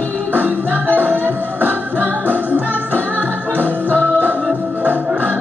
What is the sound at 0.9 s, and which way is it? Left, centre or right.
Music, right.